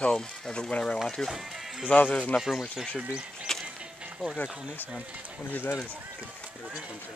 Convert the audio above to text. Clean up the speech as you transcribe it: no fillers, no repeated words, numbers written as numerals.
Home whenever I want to. As long as there's enough room, which there should be. Oh, look at that cool Nissan. I wonder whose that is.